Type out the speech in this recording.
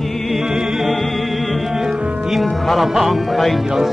Իմ քարավան քայլիր։